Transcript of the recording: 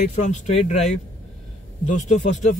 From straight drive. दोस्तों, first of